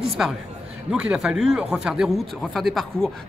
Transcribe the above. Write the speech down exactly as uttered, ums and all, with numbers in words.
Disparu. Donc il a fallu refaire des routes, refaire des parcours.